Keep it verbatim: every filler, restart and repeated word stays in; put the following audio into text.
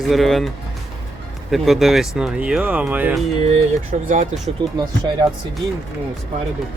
Здоровенно. Ти Ну. подивись, ну, йо-моє. І якщо взяти, що тут у нас ще ряд сидінь, ну, спереду.